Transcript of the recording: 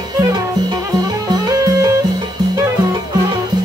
(no speech)